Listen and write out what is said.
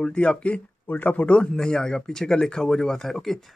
आपकी उल्टा फोटो नहीं आएगा, पीछे का लिखा हुआ जो आता है, ओके।